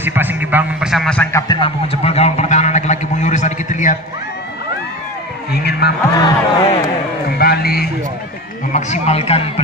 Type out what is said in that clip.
Passing dibangun bersama sang kapten mampu menjebol gawang pertahanan lagi-lagi Bung Yuris tadi kita lihat ingin mampu kembali memaksimalkan.